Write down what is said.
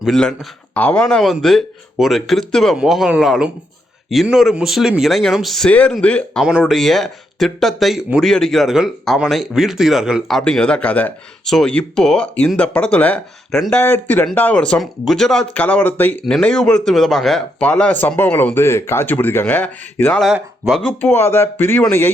Villain. அவனை வந்து ஒரு கிறிஸ்துவ மோகன்லாலும் இன்னொரு முஸ்லீம் இளைஞனும் சேர்ந்து அவனுடைய திட்டத்தை முறியடிக்கிறார்கள், அவனை வீழ்த்துகிறார்கள் அப்படிங்கிறதா கதை. ஸோ இப்போது இந்த படத்தில் 2002 வருஷம் குஜராத் கலவரத்தை நினைவுபடுத்தும் விதமாக பல சம்பவங்களை வந்து காட்சிப்படுத்திருக்காங்க. இதனால் வகுப்புவாத பிரிவினையை